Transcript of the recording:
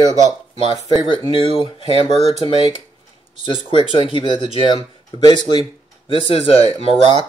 About my favorite new hamburger to make. It's just quick so I can keep it at the gym. But basically, this is a